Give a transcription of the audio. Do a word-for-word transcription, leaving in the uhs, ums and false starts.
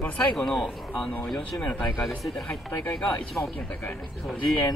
この最後のあのよん周目の大会、ベストはちに入った大会が一番大きな大会やね。ジーエー。